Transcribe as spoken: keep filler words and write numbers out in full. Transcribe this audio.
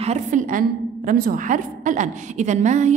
حرف ال N، رمزها حرف ال N. إذا ما هي؟